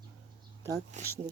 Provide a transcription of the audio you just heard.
Татишний.